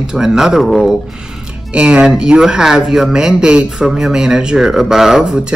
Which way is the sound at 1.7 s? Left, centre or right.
Centre.